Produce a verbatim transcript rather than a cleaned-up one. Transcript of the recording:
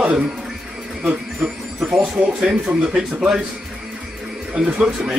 Sudden, the, the, the boss walks in from the pizza place and just looks at me.